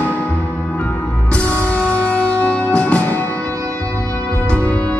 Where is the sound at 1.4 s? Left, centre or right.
Centre.